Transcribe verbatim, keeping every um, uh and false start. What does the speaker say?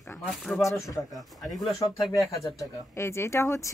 মাত্র বারোশো টাকা। আর এগুলো সব থাকবে এক হাজার টাকা। এই যে এটা হচ্ছে।